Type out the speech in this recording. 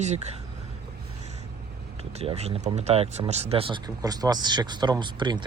Тут я вже не пам'ятаю, як це мерседесовським користуватися, ще як в старому спринтері.